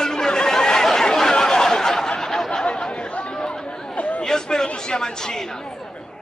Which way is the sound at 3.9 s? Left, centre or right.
Left.